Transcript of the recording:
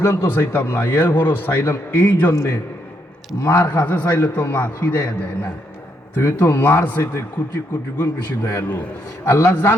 তো চাইতাম না, এরপরও চাইলাম এই জন্যে, মার কাছে চাইলে তো মা ফিরাইয়া দেয় না, তুমি তো মার চাইতে কোটি কোটি গুণ বেশি দয়ালু। আল্লাহ জান।